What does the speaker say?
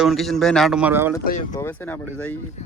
કિશનભાઈને આટો મારવા આવેલા હતા, તો હવે છે ને આપણે જઈએ.